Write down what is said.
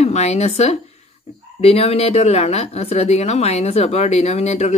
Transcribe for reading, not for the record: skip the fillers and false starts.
Minus ഡിനോമിനേറ്ററിലാണ്, ശ്രദ്ധിക്കണം, minus. അപ്പോൾ ഡിനോമിനേറ്ററിൽ.